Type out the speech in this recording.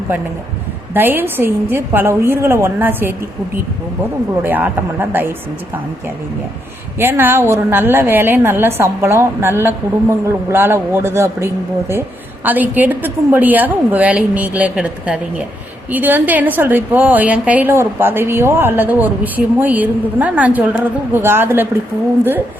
பண்ணுங்கள். தயவு செஞ்சு பல உயிர்களை ஒன்றா சேர்த்தி கூட்டிகிட்டு போகும்போது உங்களுடைய ஆட்டமெல்லாம் தயவு செஞ்சு காமிக்காதீங்க. ஏன்னா ஒரு நல்ல வேலை, நல்ல சம்பளம், நல்ல குடும்பங்கள் உங்களால் ஓடுது அப்படிங்கும்போது அதை கெடுத்துக்கும்படியாக உங்கள் வேலையை நீங்களே கெடுத்துக்காதீங்க. இது வந்து என்ன சொல்கிறது, இப்போது என் கையில் ஒரு பதவியோ அல்லது ஒரு விஷயமோ இருந்ததுன்னா நான் சொல்கிறது உங்கள் காதில் இப்படி பூந்து.